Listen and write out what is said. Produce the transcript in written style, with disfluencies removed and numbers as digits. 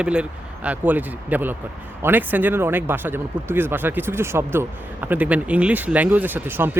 লেভেলের quality develop করে। অনেক সেনজেনের অনেক ভাষা, যেমন পর্তুগিজ ভাষার কিছু কিছু শব্দ আপনি দেখবেন ইংলিশ ল্যাঙ্গুয়েজের সাথে।